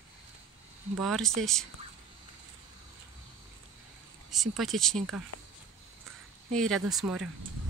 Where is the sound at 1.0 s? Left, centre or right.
Centre.